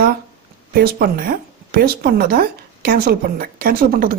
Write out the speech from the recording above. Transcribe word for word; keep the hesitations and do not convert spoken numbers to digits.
Paste பண்ணேன். Paste பண்ணதை cancel பண்ணேன். கேன்சல் பண்ணுறதுக்கு.